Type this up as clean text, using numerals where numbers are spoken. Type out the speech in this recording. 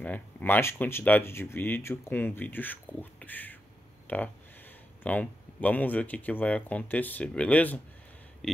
Né? Mais quantidade de vídeo com vídeos curtos, tá? Então, vamos ver o que que vai acontecer, beleza?